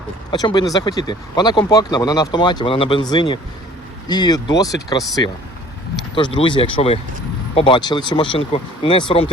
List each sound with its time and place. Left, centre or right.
0.3 s speech: centre
6.1 s speech: centre